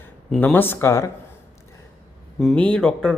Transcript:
नमस्कार, मी डॉक्टर.